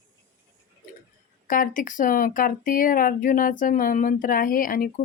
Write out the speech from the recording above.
कार्तिकेय अर्जुनाचं मंत्र आहे आणि खूप.